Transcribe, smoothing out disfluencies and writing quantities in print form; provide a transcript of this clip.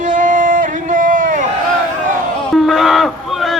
Hindu.